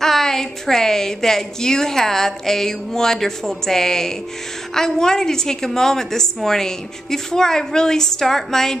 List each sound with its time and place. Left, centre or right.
0.0 s a woman's voice: centre